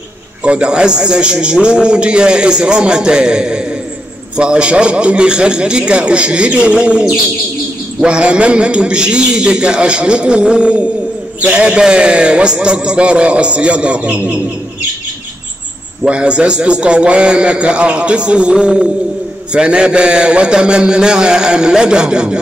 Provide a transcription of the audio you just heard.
قد عز شهودي إذ رمتا، فأشرت لخدك أشهده، وهممت بجيدك أشرقه، فأبى واستكبر أصيده. وهززت قوامك أعطفه، فنبى وتمنع أملده.